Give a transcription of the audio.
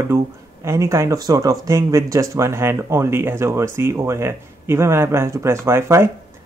Do any kind of sort of thing with just one hand only, as over see over here. Even when I try to press Wi-Fi,